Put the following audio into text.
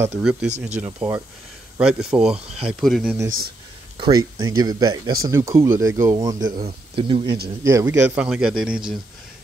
About to rip this engine apart right before I put it in this crate and give it back. That's a new cooler that go on the new engine. Yeah, we finally got that engine.